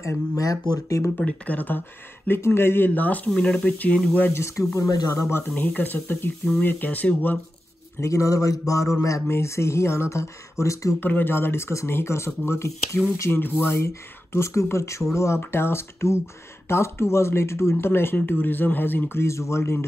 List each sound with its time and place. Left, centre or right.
0.8 s mantra: left
1.1 s speech: left
2.2 s a man's voice: left
2.9 s speech: left
3.3 s speech: centre
3.6 s speech: left
4.3 s speech: left
5.5 s a man's voice: left
8.0 s mantra: left
9.3 s speech: left
11.0 s speech: left
13.3 s a man's voice: left
13.8 s a man's voice: left